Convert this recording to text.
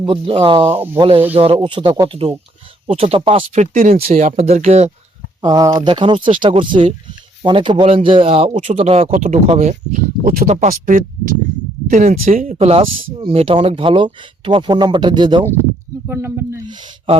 বলে যে ওর উচ্চতা কতটুকু, উচ্চতা 5 ফিট 3 ইঞ্চি। আপনাদেরকে দেখানোর চেষ্টা করছি। অনেকে বলেন যে উচ্চতাটা কতটুকু হবে, উচ্চতা 5 ফিট 3 ইঞ্চি প্লাস। মেয়েটা অনেক ভালো। তোমার ফোন নাম্বারটা দিয়ে দাও। ফোন নাম্বার নাই।